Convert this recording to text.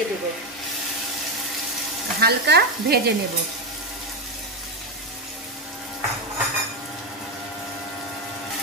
দেব, হালকা ভেজে নেব।